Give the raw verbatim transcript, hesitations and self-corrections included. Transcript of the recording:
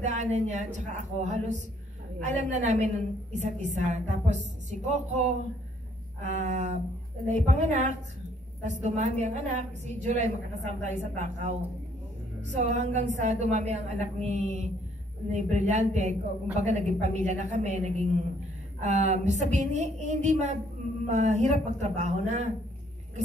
Daanan niya, tsaka ako, halos alam na namin ng isa't isa. Tapos si Coco, ah, naipanganak, tapos dumami ang anak, si July makakasama tayo sa Takaw. So hanggang sa dumami ang anak ni ni Brillante, kumbaga naging pamilya na kami, naging, um, sabihin, hindi ma, mahirap magtrabaho na.